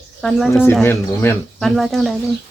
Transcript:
ฝันว่าจังได สิแม่นบ่แม่น ฝันว่าจังไดลุง